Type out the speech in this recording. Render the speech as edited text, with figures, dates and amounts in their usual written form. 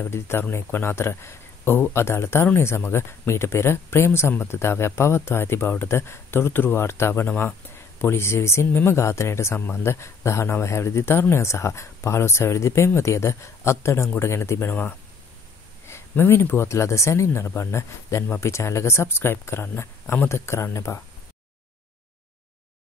හැවිරිදි තරුණයෙක් වන අතර ඔහු අදාළ තරුණිය සමග මීට පෙර ප්‍රේම සම්බන්ධතාවයක් පවත්වා ඇති බවටද තොරතුරු වාර්තා වනවා. පොලිසිය විසින් මෙම ඝාතනයට සම්බන්ධ 19 හැවිරිදි තරුණයා සහ 15 හැවිරිදි පෙම්වතියද අත්අඩංගුවට ගෙන තිබෙනවා. මෙවැනි පුවත් ලද සැනින් නරඹන්න දැන්ම අපේ channel එක subscribe කරන්න අමතක කරන්න එපා.